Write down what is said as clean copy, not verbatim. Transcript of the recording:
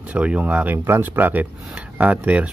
So yung aking front sprocket at rear.